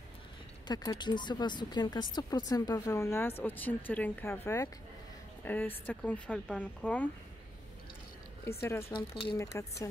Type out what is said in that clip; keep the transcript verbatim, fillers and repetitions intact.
Taka jeansowa sukienka, sto procent bawełna, z odcięty rękawek, z taką falbanką. I zaraz Wam powiem, jaka cena.